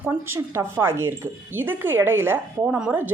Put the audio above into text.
கொஞ்சம் டஃப் ஆகியிருக்கு. இதுக்கு இடையில போன முறை.